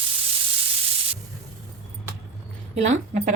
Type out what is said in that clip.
ఇలా మెత్తగా.